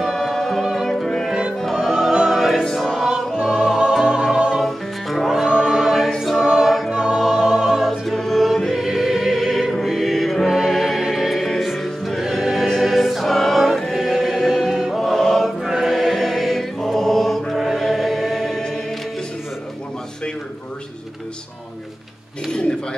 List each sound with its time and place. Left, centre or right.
0.1 s music: centre
2.8 s choir: centre
3.1 s music: centre
4.6 s music: centre
5.3 s choir: centre
6.9 s choir: centre
7.2 s music: centre
7.8 s choir: centre
8.7 s music: centre
10.4 s music: centre
15.0 s chant: centre
15.6 s choir: centre
22.5 s a sound: centre